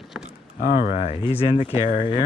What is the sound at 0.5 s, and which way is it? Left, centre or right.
Speech, left.